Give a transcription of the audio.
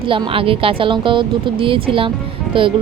আগে কাঁচা লঙ্কাও দুটো দিয়েছিলাম, তো এগুলো।